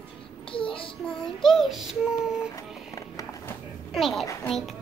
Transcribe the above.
This small, this small. Oh my god, like.